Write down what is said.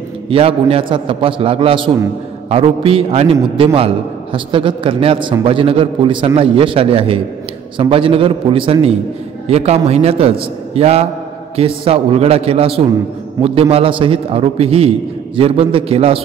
या गुन्ह्याचा तपास लागला असून आरोपी आणि मुद्देमाल हस्तगत करण्यात संभाजीनगर पोलिसांना यश आले आहे. संभाजीनगर पोलिसांनी एका महिन्यातच या केसचा उलगडा केला असून मुद्देमालासहित आरोपीही जेरबंद केला असून.